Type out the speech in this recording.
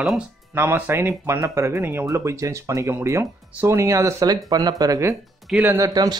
நாம sign in பண்ண பிறகு நீங்கள் உள்ளே போய் சேஞ்ச் பண்ணிக்க முடியும். ஸோ நீங்கள் அதை செலக்ட் பண்ண பிறகு கீழே இந்த டேர்ம்ஸ்